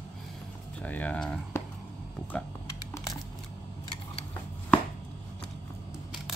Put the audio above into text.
Saya buka.